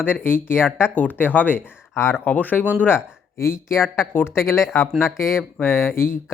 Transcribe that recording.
এই কেয়ারটা করতে হবে। আর অবশ্যই বন্ধুরা, এই কেয়ারটা করতে গেলে আপনাকে এই